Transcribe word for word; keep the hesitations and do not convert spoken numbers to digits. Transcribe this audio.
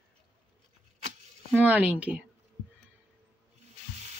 Маленький.